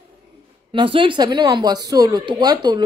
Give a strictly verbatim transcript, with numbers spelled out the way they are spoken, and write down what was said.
Nazoyebisa bino mambo ya solo, tokoya.